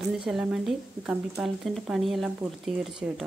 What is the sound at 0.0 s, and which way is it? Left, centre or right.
A woman's voice, centre.